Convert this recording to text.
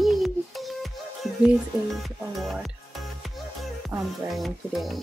This is what I'm wearing today.